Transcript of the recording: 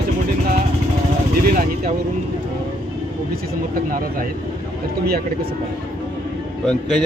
मुंडेंना दिली नाही, त्यावरून ओबीसी समर्थक नाराज आहेत, तर तुम्ही याकडे कसं पाहता? पंकजा.